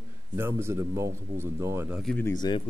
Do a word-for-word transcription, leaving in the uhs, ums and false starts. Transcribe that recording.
Numbers that are multiples of nine. I'll give you an example.